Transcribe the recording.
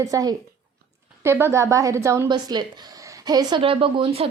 आहे. ते बघा बाहेर जाऊन बसलेत. हे सगळं बघून.